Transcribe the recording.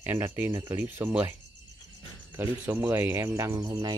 Em đặt tên là clip số 10. Clip số 10 em đăng hôm nay.